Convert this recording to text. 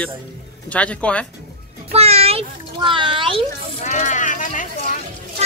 ឆាចេះកោះហ៎ Five lines.